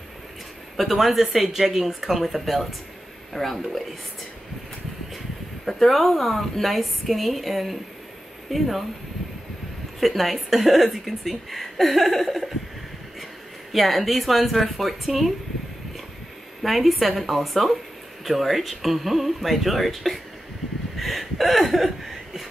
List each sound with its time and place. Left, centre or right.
0.7 s a woman's voice: centre
5.7 s a woman's voice: centre
9.9 s a woman's voice: centre
13.7 s a woman's voice: centre
16.6 s a woman's voice: centre